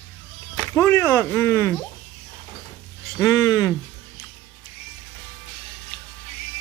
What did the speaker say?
Ano yun?